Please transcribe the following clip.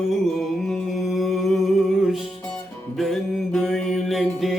Olmuş. Ben böyle.